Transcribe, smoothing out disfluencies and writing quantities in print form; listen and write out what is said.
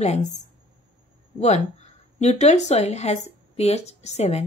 Blanks. 1. Neutral soil has pH 7.